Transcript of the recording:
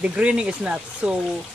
The greening is not so.